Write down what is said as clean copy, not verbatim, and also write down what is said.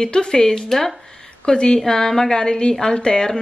Too Faced, così magari li alterno.